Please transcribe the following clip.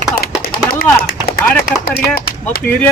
ನಮ್ಮೆಲ್ಲ ಕಾರ್ಯಕರ್ತರಿಗೆ ಮತ್ತು ಹಿರಿಯ.